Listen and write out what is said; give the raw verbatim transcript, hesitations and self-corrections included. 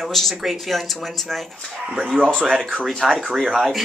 It was just a great feeling to win tonight. But you also had a career tied a career high.